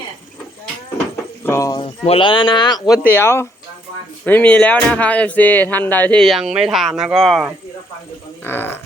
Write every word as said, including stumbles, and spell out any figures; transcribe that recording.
ก็หมดแล้วนะฮะก๋วยเตี๋ยว ไม่มีแล้วนะครับ FC ท่านใดที่ยังไม่ทานนะก็ อ่า